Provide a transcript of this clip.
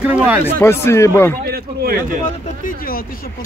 Спасибо. Теперь откроете. Это ты делал, ты что?